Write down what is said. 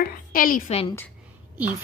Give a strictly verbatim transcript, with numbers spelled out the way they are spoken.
Elephant. E.